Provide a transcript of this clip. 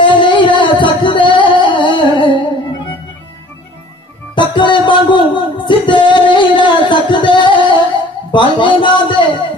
नहीं रह सकदे, तकड़े वांगू सीधे नहीं रह सकदे, बल इन्हां दे।